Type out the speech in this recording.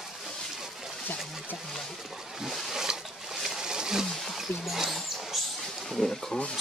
ចាក់ចាក់ វាខំ។